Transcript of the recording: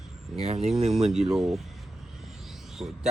ไงนี่10,000 กิโล สวยจัด